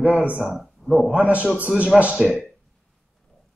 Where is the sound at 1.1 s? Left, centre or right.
Right.